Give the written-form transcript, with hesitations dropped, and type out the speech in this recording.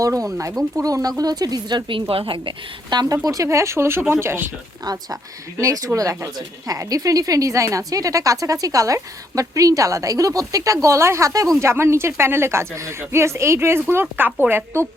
বড় ওড়না এবং পুরো ওড়নাগুলো হচ্ছে ডিজিটাল প্রিন্ট করা থাকবে। দামটা পড়ছে ভাইয়া 1650। আচ্ছা, নেক্সট গুলো দেখাচ্ছি। হ্যাঁ, different different design আছে। এটা একটা কাছাকাছি colour, but print আলাদা। এগুলো প্রত্যেকটা গলায়, হাতে এবং জামার নিচের প্যানেলে কাজ। ভিউয়ার্স, এই ড্রেসগুলোর কাপড় এত